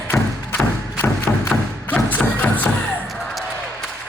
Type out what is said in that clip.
거침없이.